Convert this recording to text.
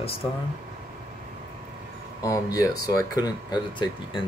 Test time. Yeah, so I had to take the end.